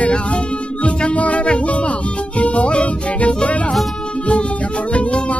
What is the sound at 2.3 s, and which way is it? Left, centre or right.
Music, left.